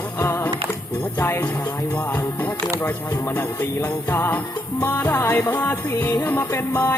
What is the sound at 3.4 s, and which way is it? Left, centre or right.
Music, left.